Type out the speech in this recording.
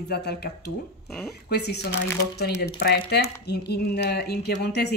Al cattù. Questi sono i bottoni del prete, in piemontese.